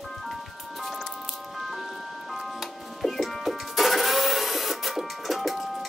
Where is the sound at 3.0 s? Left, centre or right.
Centre.